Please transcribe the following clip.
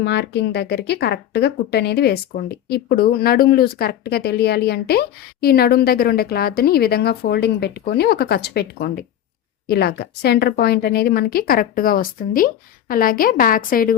Marking దగ్గరికి కరెక్ట్గా కుట్టు అనేది వేసుకోండి. ఇప్పుడు నడుం లూజ్ కరెక్ట్గా తెలియాలి అంటే ఈ నడుం దగ్గర ఉండే క్లాత్ని ఈ విధంగా ఫోల్డింగ్ పెట్టుకొని ఒక ఖర్చు పెట్టుకోండి. ఇలాగ సెంటర్ పాయింట్ అనేది మనకి కరెక్ట్గా వస్తుంది. అలాగే బ్యాక్ సైడ్.